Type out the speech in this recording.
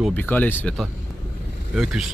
Обикаляй света. Ёкюз.